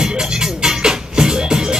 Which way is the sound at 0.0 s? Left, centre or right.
Centre.